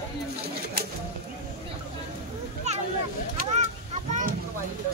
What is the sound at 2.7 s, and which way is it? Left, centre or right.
Vehicle, right.